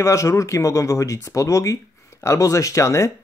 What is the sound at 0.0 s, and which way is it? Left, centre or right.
Speech, left.